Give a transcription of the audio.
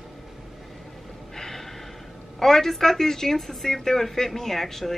Oh, I just got these jeans to see if they would fit me, actually.